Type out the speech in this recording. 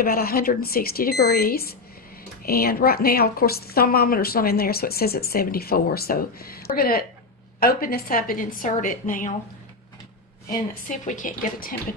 About 160 degrees. And right now, of course, the thermometer's not in there, so it says it's 74. So we're going to open this up and insert it now and see if we can't get a temperature.